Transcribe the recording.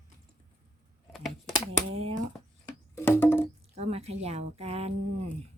ใส่เสร็จแล้ว ก็มาเขย่ากัน